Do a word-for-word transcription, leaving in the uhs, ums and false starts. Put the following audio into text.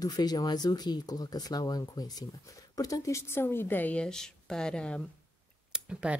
Do feijão azuki e coloca-se lá o anko em cima. Portanto, isto são ideias para, para.